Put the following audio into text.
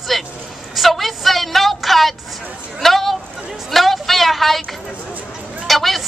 So we say no cuts, no fare hike, and we